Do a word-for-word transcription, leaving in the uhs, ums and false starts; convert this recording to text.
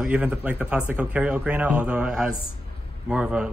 Even the, like the Plastico Carry Ocarina, although it has more of a